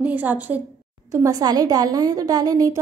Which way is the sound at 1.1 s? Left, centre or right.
Right.